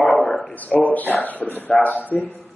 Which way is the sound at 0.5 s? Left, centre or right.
Left.